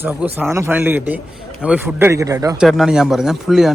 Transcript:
നോക്കൂ, സാധനം ഫൈനൽ കിട്ടി. ഞാൻ പോയി ഫുഡ് അടിക്കട്ടെ കേട്ടോ. ചേട്ടനാണ് ഞാൻ പറഞ്ഞത്, പുള്ളിയാണ്.